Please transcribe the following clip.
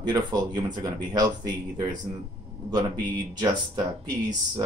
Beautiful, humans are going to be healthy, there isn't going to be just peace.